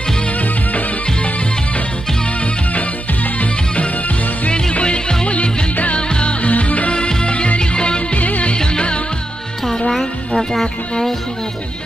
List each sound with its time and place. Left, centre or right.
0.4 s music: left
3.3 s music: left
4.5 s music: left
6.9 s music: left
8.2 s music: left
8.5 s music: left
10.5 s speech: centre